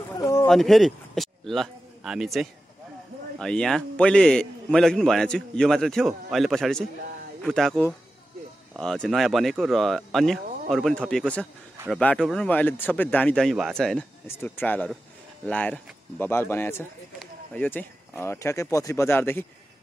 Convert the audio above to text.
अनि फेरि ल हामी चाहिँ यहाँ पहिले मैले अघि पनि भनेको छु यो मात्र थियो, अहिले पछाडि चाहिँ उताको चाहिँ नयाँ बनेको र अन्य अरू पनि थपिएको छ। र बाटो पनि अहिले सबै दामी दामी भएको छ होइन, यस्तो ट्रायलहरू लाएर बबाल बनाएको छ। यो चाहिँ ठ्याक्कै पथरी बजारदेखि।